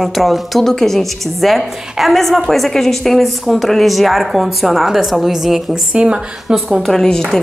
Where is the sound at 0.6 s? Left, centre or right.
Centre.